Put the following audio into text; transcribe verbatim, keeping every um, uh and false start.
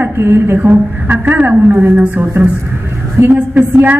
Que él dejó a cada uno de nosotros. Y en especial